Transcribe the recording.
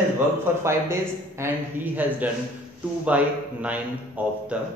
Has worked for 5 days and he has done 2 by 9 of the